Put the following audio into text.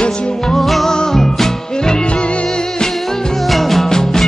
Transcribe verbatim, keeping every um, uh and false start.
'Cause you're one in a million.